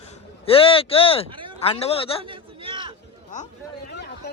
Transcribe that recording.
एक अंडा बघ आता.